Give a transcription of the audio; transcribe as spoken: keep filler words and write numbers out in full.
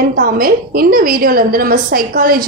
Tamil. இந்த வீடியோவில் வந்து நம்ம சைக்காலஜி.